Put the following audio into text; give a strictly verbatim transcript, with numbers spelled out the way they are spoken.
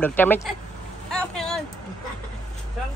Được cho mấy.